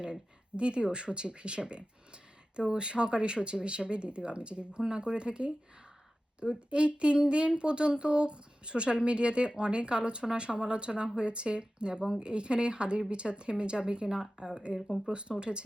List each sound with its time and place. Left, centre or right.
0.0 s speech: right